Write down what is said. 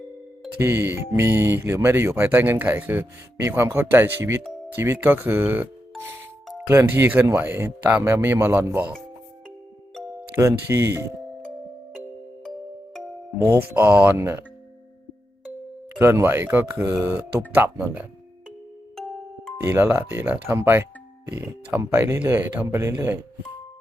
ที่มีหรือไม่ได้อยู่ภายใต้เงื่อนไขคือ มีความเข้าใจชีวิตชีวิตก็คือ เคลื่อนที่เคลื่อนไหวตามแอมมี่มารอนบอก เคลื่อนที่ move on น่ะเคลื่อนไหวก็คือตุ๊บตับนั่นแหละ ดีแล้วล่ะ ดีแล้วทำไป ดีทำไปเรื่อยๆทำไปเรื่อยๆ